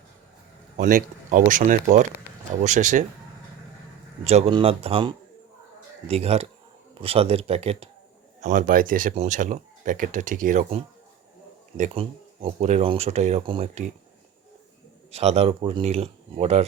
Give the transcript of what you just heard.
অনেক অবসানের পর অবশেষে জগন্নাথ ধাম দীঘার প্রসাদের প্যাকেট আমার বাড়িতে এসে পৌঁছালো। প্যাকেটটা ঠিক এরকম, দেখুন, ওপরের অংশটা এরকম একটি সাদার উপর নীল বর্ডার।